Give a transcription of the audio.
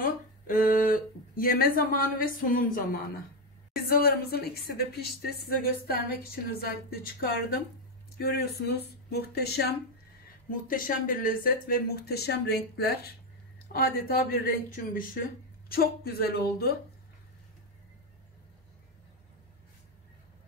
Yeme zamanı ve sunum zamanı. Pizzalarımızın ikisi de pişti. Size göstermek için özellikle çıkardım. Görüyorsunuz, muhteşem, muhteşem bir lezzet ve muhteşem renkler. Adeta bir renk cümbüşü. Çok güzel oldu.